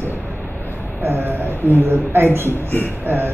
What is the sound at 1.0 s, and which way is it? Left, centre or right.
A man's voice, right.